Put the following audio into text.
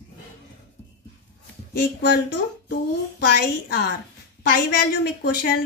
Equal to 2 pi r. Pi value మీకు question.